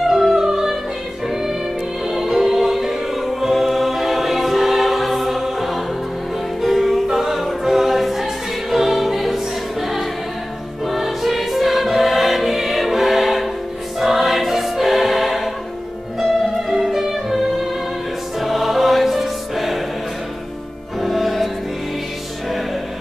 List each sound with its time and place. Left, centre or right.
0.0 s music: centre
7.1 s choir: centre
10.9 s music: centre
13.9 s choir: centre
16.2 s music: centre
21.0 s music: centre